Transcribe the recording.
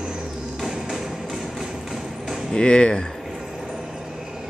Yeah.